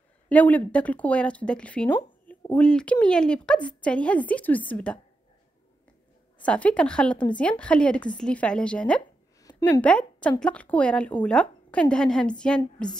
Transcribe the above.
لولبت داك الكويرات في داك الفينو، والكميه اللي بقات زدت عليها الزيت والزبده. صافي كنخلط مزيان، نخلي هذيك الزليفه على جنب. من بعد تنطلق الكويره الأولى وكندهنها مزيان بالزيت.